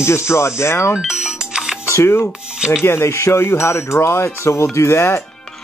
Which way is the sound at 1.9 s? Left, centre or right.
Left.